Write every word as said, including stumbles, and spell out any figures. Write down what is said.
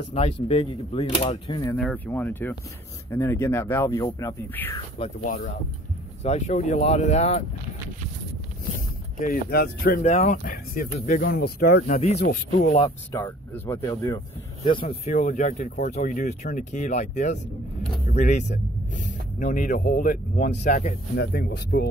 It's nice and big. You could bleed a lot of tuna in there if you wanted to. And then again, that valve you open up and you let the water out. So I showed you a lot of that. Okay, that's trimmed down. See if this big one will start. Now these will spool up start is what they'll do. This one's fuel ejected, of course. All you do is turn the key like this, release it. No need to hold it one second, and that thing will spool.